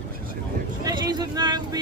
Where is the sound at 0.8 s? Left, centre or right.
Centre.